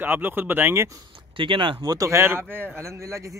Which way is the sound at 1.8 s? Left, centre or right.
Right.